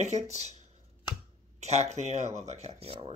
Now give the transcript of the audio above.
Nickit, Cacnea, I love that Cacnea artwork.